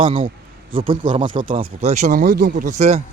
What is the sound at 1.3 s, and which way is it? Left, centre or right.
Speech, right.